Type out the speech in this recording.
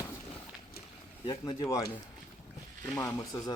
Як на дивані. Тримаємося за.